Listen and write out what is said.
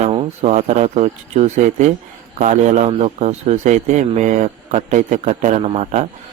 So ఆ తర్వాత వచ్చి చూసి అయితే కాలు ఎలా ఉందో చూసి అయితే కట్ట అయితే కట్టారన్నమాట.